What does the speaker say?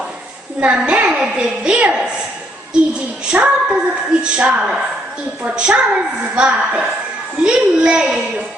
На мене дивились, і дівчата заквічали, і почали звати лілеєю.